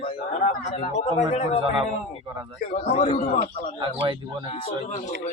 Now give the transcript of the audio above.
Comment করে জানাবো কি করা যায়, আগুয়াই দিব না পিছুয়াই দিব।